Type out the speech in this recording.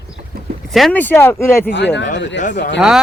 Sen mi şey üretici? Tabii. Ha.